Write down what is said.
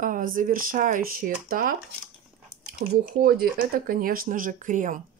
Завершающий этап в уходе — это, конечно же, крем.